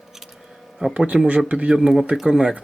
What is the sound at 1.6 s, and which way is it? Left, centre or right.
Speech, centre.